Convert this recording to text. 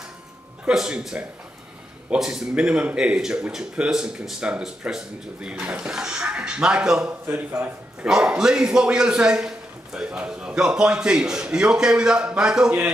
Question 10. What is the minimum age at which a person can stand as President of the United States? Michael. 35. Oh, Leeds, what were you going to say? 35 as well. Got a point each. Are you okay with that, Michael? Yeah.